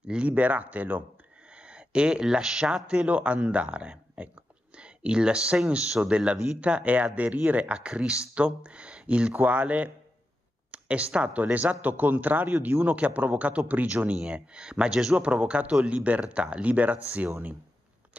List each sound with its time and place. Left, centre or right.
0.1 s speech: right
1.5 s speech: right
9.3 s speech: right
10.7 s a sound: right
11.1 s speech: right
14.3 s speech: centre
15.1 s speech: right